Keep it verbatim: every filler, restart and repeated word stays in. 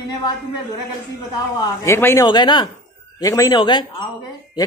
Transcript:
महीने बाद तुम्हें दोबारा गलती बताओ आ गए। एक महीने हो गए ना, एक महीने हो गए। आओगे। एक।